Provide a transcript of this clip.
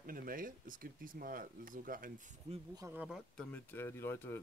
Mir eine Mail. Es gibt diesmal sogar einen Frühbucherrabatt, damit die Leute